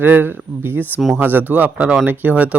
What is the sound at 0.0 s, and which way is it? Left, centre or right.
Speech, right.